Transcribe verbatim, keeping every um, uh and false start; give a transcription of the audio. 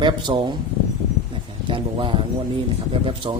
บๆสอง นะครับอาจารย์บอกว่างวดนี้นะครับแวบๆสอง